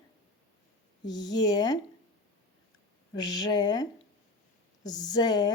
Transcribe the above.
Є, Ж, З.